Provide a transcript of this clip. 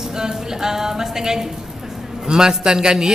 Mastan Gani. Mastan Gani.